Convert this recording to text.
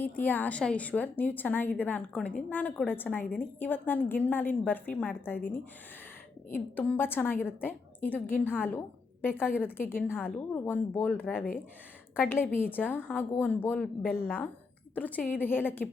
ಪ್ರೀತಿಯ ಆಶಾ ಈಶ್ವರ್, ನೀವು ಚೆನ್ನಾಗಿದ್ದೀರಾ ಅಂದ್ಕೊಂಡಿದ್ದೀನಿ. ನಾನು ಕೂಡ ಚೆನ್ನಾಗಿದ್ದೀನಿ. ಇವತ್ತು ನಾನು ಗಿಣ್ಣಾಲಿನ ಬರ್ಫಿ ಮಾಡ್ತಾಯಿದ್ದೀನಿ. ಇದು ತುಂಬ ಚೆನ್ನಾಗಿರುತ್ತೆ. ಇದು ಗಿಣ್ಣು ಹಾಲು ಬೇಕಾಗಿರೋದಕ್ಕೆ ಗಿಣ್ಣು ಹಾಲು, ಒಂದು ಬೌಲ್ ರವೆ, ಕಡಲೆ ಬೀಜ ಹಾಗೂ ಒಂದು ಬೌಲ್ ಬೆಲ್ಲ, ರುಚಿ ಇದು ಏಲಕ್ಕಿ.